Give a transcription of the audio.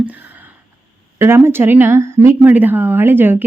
ರಾಮಾಚಾರಿನ meet ಮಾಡಿದ ಹಳೆ ಜಾಗಕ್ಕೆ.